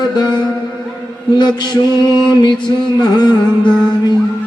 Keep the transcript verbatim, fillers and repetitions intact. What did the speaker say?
लक्ष्मीच नांदावी.